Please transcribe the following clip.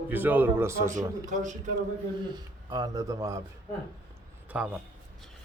Güzel olur burası o zaman. Karşı tarafa geliyor. Anladım abi. Heh. Tamam.